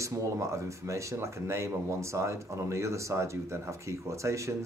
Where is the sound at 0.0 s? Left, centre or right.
Right.